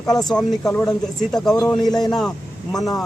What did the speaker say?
స్వామిని కలవడం, సీత గౌరవనీయులైన మన